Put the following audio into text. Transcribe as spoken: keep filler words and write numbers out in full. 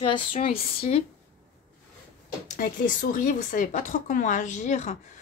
Situation ici, avec les souris, vous savez pas trop comment agir.